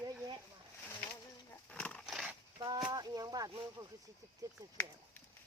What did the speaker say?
เยอะแยะ ป้าอีหยังบาดมือคนคือสิเจ็บๆแสบๆ